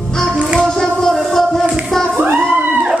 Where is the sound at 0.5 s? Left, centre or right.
Centre.